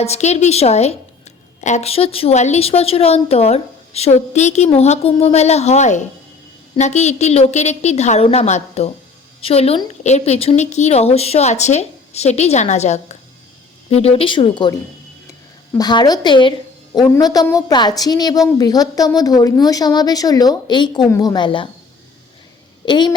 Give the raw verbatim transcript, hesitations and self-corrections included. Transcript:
আজকের বিষয়, একশো চুয়াল্লিশ বছর অন্তর সত্যিই কি মহাকুম্ভ মেলা হয়, নাকি একটি লোকের একটি ধারণা মাত্র? চলুন এর পেছনে কী রহস্য আছে সেটি জানা যাক। ভিডিওটি শুরু করি। ভারতের অন্যতম প্রাচীন এবং বৃহত্তম ধর্মীয় সমাবেশ হলো এই কুম্ভ মেলা। এই।